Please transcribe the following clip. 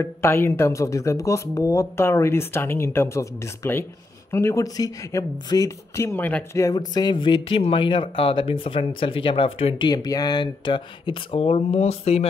Tie in terms of this guy, because both are really stunning in terms of display. And you could see a very minor, actually I would say very minor, that means the front selfie camera of 20 MP, and it's almost same.